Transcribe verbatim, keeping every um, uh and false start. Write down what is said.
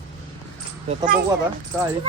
तर आता बघू आता काय.